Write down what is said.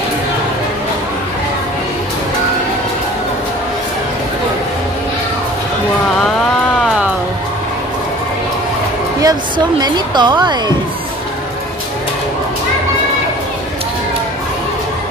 Wow! You have so many toys.